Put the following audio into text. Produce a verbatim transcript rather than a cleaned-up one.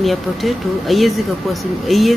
Ya potato haiwezi kakuwa haiwezi.